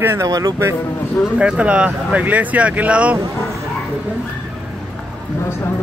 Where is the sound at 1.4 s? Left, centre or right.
Centre.